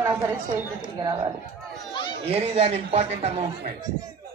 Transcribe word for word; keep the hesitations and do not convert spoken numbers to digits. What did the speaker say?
సరే స్టేజ్ దగ్గరికి రావాలి. Here is an important announcement.